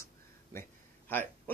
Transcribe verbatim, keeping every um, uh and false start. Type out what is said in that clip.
ね。はい。